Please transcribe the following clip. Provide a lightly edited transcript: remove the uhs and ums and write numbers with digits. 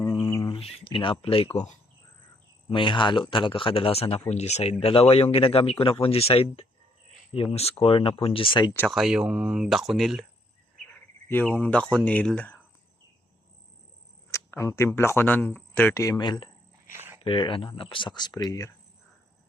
Ina-apply ko, may halo talaga kadalasan na fungicide. Dalawa yung ginagamit ko na fungicide. Yung Score na fungicide tsaka yung Daconil. Yung Daconil, ang timpla ko nun 30 ml per knapsack sprayer.